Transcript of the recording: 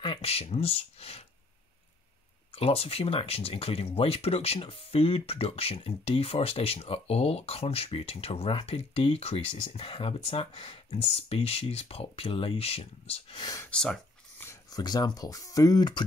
Actions, lots of human actions, including waste production, food production, and deforestation, are all contributing to rapid decreases in habitat and species populations. So, for example, food